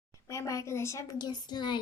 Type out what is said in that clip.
Merhaba arkadaşlar. Bugün sizlerle